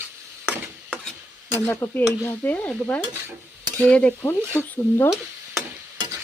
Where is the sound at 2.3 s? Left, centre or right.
Left.